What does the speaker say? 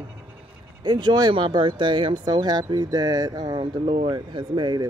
Enjoying my birthday. I'm so happy that the Lord has made it.